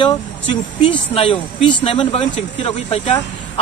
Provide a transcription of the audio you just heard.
Chwng peace naio, peace naimani bagwi chwng phirogwi phaikha.